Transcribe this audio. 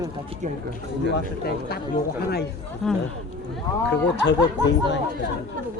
우리 왔을 때 딱 요거 하나 있어. 그리고 저거 공사했거든.